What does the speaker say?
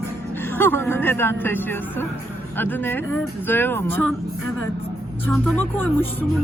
Onu neden taşıyorsun? Adı ne? Zoeva mı? Evet. Çantama koymuştum.